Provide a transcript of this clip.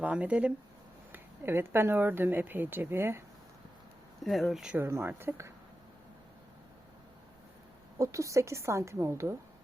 Devam edelim. Evet, ben ördüm epeyce bir ve ölçüyorum artık. 38 santim oldu.